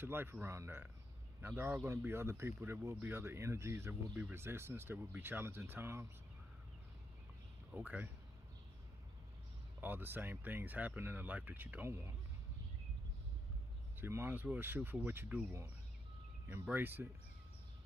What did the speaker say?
Your life around that. Now, there are going to be other people, there will be other energies, there will be resistance, there will be challenging times. Okay. All the same things happen in a life that you don't want. So you might as well shoot for what you do want. Embrace it.